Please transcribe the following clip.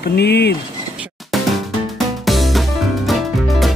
Paneer.